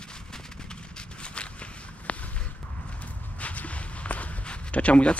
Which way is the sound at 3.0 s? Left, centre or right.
Left.